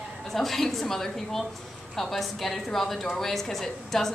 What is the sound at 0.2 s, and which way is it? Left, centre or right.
A woman's voice, centre.